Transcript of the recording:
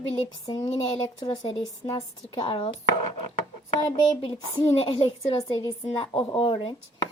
Lips'in yine Electro serisinden Sticky Arrows. Sonra Baby Lips'in yine Electro serisinden Oh Orange.